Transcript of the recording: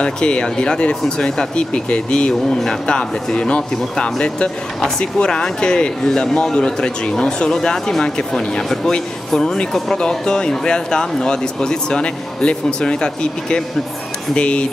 Che al di là delle funzionalità tipiche di un tablet, di un ottimo tablet, assicura anche il modulo 3G, non solo dati ma anche fonia, per cui con un unico prodotto in realtà ho a disposizione le funzionalità tipiche dei